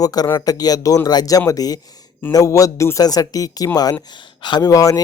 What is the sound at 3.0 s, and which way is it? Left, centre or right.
Speech, left.